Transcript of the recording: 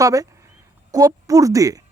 হবে কর্পূর দিয়ে।